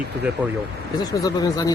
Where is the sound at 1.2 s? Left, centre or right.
Centre.